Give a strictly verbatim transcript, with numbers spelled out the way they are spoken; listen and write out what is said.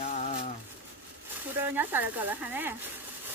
Thu đơ nhá xài là còn là hai nè.